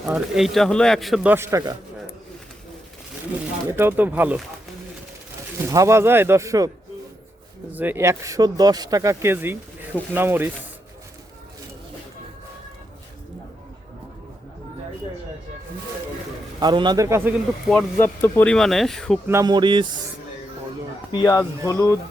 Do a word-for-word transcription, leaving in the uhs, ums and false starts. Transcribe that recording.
আর এইটা হলো একশো দশ টাকা। এটাও তো ভালো। ভাবা যায় দর্শক যে একশো দশ টাকা কেজি শুকনা মরিচ। আর ওনাদের কাছে কিন্তু পর্যাপ্ত পরিমাণে শুকনা মরিচ, পেঁয়াজ, হলুদ।